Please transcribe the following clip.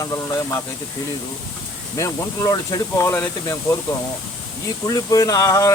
ఉన్నాయో మాకైతే తెలియదు. మేము గుంటలో చెడిపోవాలని అయితే మేము కోరుకోము. ఈ కుళ్ళిపోయిన ఆహారం.